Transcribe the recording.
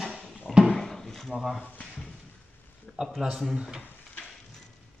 Ich auch mal die Kamera ablassen.